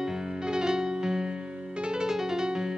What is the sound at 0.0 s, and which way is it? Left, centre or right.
Music, centre.